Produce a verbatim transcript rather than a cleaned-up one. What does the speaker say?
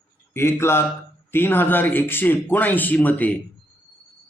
एक लाख तीन हजार एकशे एकोणऐंशी मते.